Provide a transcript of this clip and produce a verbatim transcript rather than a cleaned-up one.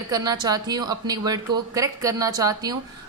करना चाहती हूँ, अपने वर्ड को करेक्ट करना चाहती हूँ।